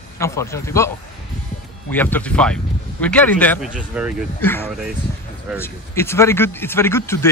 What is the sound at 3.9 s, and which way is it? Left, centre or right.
Speech, centre.